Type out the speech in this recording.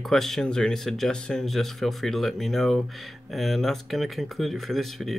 Questions or any suggestions, just feel free to let me know. And that's going to conclude it for this video.